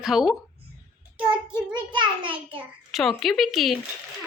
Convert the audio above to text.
खाऊ? चॉकी बिकी.